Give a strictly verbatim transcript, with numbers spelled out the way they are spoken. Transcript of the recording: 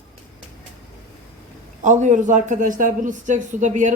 Alıyoruz arkadaşlar. Bunu sıcak suda bir yarım